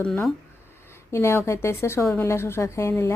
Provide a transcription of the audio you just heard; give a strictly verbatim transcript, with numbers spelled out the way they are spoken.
জন্য। ইনাও খাইতেছে, সবাই মিলে শসা খেয়ে নিলাম।